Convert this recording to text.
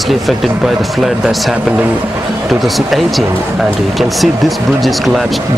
Affected by the flood that's happened in 2018, and you can see this bridge is collapsed.